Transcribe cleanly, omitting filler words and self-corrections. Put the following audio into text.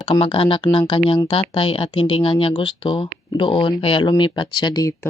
Kamag-anak ng kanyang tatay at hindi nga niya gusto doon kaya lumipat siya dito.